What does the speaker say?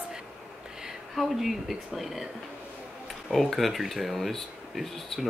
How would you explain it? Old country town. It's just an